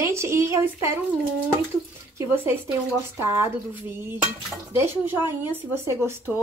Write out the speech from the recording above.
Gente, e eu espero muito que vocês tenham gostado do vídeo. Deixa um joinha se você gostou.